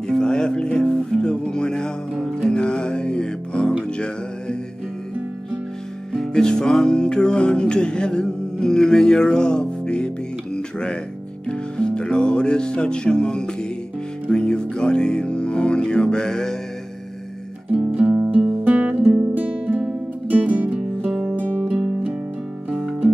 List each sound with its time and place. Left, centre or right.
0.2 s music: centre
6.1 s music: centre
18.1 s music: centre
21.0 s music: centre
21.4 s music: left
21.6 s music: centre
22.7 s music: centre